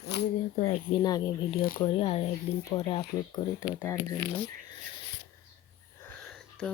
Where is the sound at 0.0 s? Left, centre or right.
Left.